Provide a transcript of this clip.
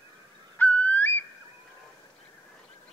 (no speech)